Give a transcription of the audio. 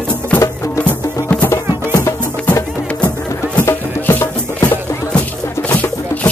(no speech)